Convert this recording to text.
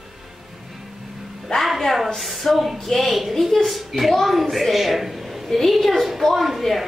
That guy was so gay. Did he just spawn there? Did he just spawn there?